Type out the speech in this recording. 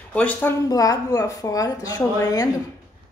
Hoje tá nublado lá fora, tá chovendo.